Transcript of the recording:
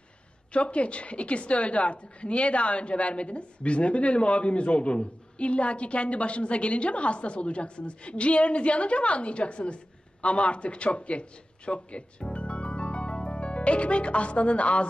Çok geç. İkisi de öldü artık. Niye daha önce vermediniz? Biz ne bilelim abimiz olduğunu. İlla ki kendi başınıza gelince mi hassas olacaksınız? Ciğeriniz yanınca mı anlayacaksınız? Ama artık çok geç, çok geç. Ekmek aslanın ağzı.